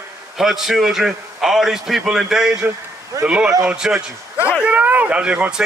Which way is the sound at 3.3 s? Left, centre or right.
Centre.